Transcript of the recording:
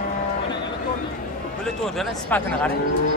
Bular to'rtdan sifatini qarang.